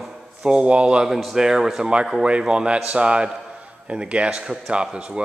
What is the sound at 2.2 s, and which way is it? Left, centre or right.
A man's voice, centre.